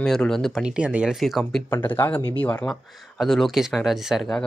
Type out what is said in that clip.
Role வந்து பண்ணிவிட்டு அந்த எல்சியூ கம்ப்ளீட் பண்ணுறதுக்காக மேபி வரலாம். அது லோகேஷ் கனகராஜ் சாருக்காக.